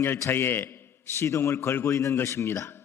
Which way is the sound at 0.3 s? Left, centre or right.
Left.